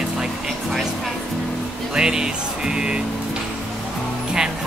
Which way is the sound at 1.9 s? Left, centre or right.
Centre.